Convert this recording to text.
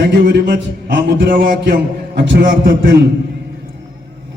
Thank you very much. ആ മുദ്രാവാക്യം അക്ഷരാർത്ഥത്തിൽ.